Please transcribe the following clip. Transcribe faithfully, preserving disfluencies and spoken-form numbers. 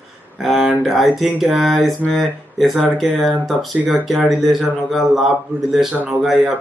And I think इसमें S R के and Taapsee का क्या रिलेशन होगा, लव रिलेशन होगा या।